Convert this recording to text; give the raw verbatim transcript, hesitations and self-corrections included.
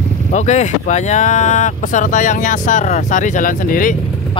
Oke, banyak peserta yang nyasar, cari jalan sendiri.